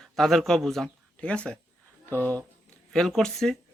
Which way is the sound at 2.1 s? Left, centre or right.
Left.